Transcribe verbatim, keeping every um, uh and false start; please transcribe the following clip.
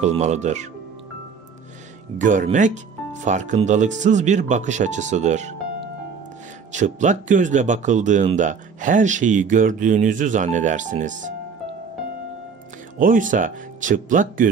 Bakılmalıdır. Görmek farkındalıksız bir bakış açısıdır. Çıplak gözle bakıldığında her şeyi gördüğünüzü zannedersiniz. Oysa çıplak göz